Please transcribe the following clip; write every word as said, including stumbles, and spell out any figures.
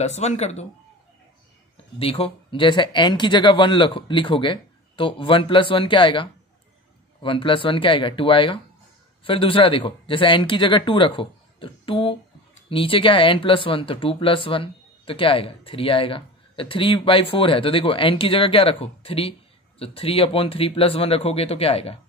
Plus one कर दो। देखो जैसे एन की जगह वन लिखोगे तो one plus one क्या आएगा, one plus one क्या आएगा, टू आएगा। फिर दूसरा देखो, जैसे एन की जगह टू रखो तो टू नीचे क्या है N plus one, तो two plus one तो क्या आएगा, थ्री आएगा। तो three by four है तो देखो एन की जगह क्या रखो, थ्री, तो three upon three plus one रखोगे तो क्या आएगा,